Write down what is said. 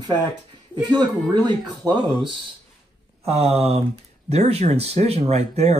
In fact, if you look really close, there's your incision right there.